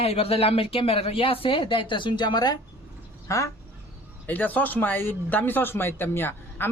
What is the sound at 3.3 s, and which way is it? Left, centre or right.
Speech, left.